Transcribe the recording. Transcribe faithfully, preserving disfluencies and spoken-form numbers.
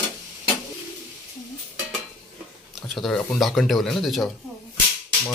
अच्छा, तर आपण ढाकण ठेवलं ना त्याच्यावर. हो. मग.